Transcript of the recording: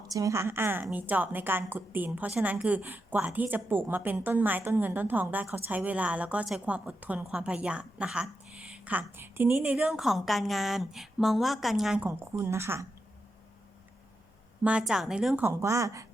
ใช่ไหมคะมีจอบในการขุดดิน เพราะฉะนั้นคือกว่าที่จะปลูกมาเป็นต้นไม้ต้นเงินต้นทองได้เขาใช้เวลาแล้วก็ใช้ความอดทนความพยายามนะคะ ค่ะ ทีนี้ในเรื่องของการงานมองว่าการงานของคุณนะคะ มาจากในเรื่องของว่า